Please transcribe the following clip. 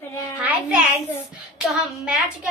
Hi friends, तो हम मैं।